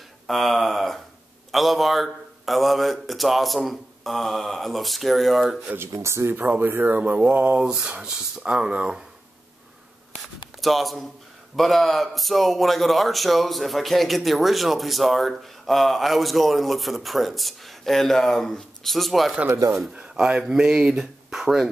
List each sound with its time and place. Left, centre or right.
0.3 s a man's voice: centre
5.8 s speech: right
6.3 s speech: right
7.5 s speech: centre
10.6 s a man's voice: centre
20.0 s speech: centre